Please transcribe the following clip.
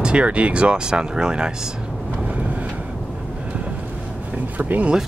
TRD exhaust sounds really nice. And for being